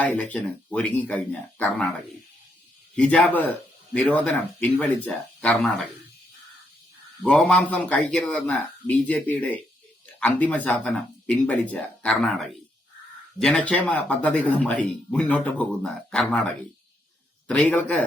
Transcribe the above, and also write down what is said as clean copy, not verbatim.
ഇലക്ഷന് ഒരുങ്ങിക്കഴിഞ്ഞ കർണാടകയിൽ, ഹിജാബ് നിരോധനം പിൻവലിച്ച കർണാടകയിൽ, ഗോമാംസം കഴിക്കരുതെന്ന BJPയുടെ അന്തിമ ശാസനം പിൻവലിച്ച കർണാടകയിൽ, ജനക്ഷേമ പദ്ധതികളുമായി മുന്നോട്ട് പോകുന്ന കർണാടകയിൽ, സ്ത്രീകൾക്ക്